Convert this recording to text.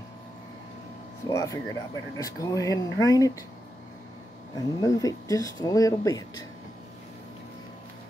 So I figured I better just go ahead and drain it and move it just a little bit.